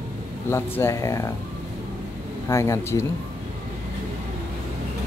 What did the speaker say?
Laser 2009.